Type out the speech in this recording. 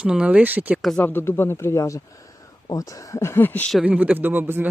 Не лишить, як казав, до дуба не прив'яже. От, що він буде вдома без